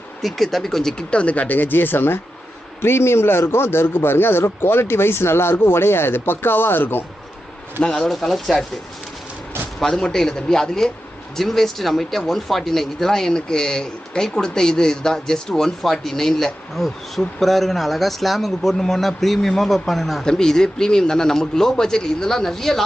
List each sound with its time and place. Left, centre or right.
0.2 s a man's voice: centre; by 7.1 s left
7.8 s speech: centre
9.8 s speech: centre